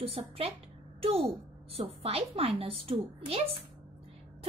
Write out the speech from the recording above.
To subtract 2. So 5 minus 2 is